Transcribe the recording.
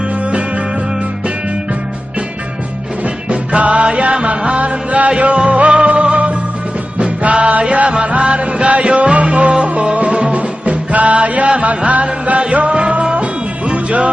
가야만 하는가요? 가야만 하는가요? 가야만 하는가요? 무전.